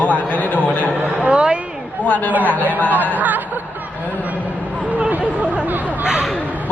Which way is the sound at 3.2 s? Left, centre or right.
Right.